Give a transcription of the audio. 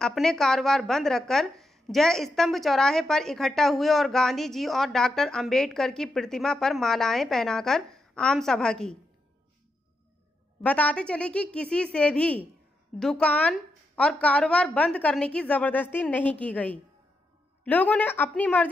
अपने कारोबार बंद रखकर जय स्तंभ चौराहे पर इकट्ठा हुए और गांधी जी और डॉक्टर अंबेडकर की प्रतिमा पर मालाएं पहनाकर आम सभा की। बताते चले कि किसी से भी दुकान और कारोबार बंद करने की ज़बरदस्ती नहीं की गई। लोगों ने अपनी मर्जी।